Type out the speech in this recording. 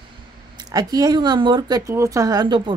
Aquí hay un amor que tú lo estás dando por